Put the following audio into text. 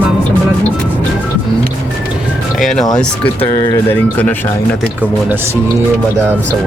Mama sa vlog mo. Ayan o, scooter. Daling ko na siya. Inatid ko muna si Madam sa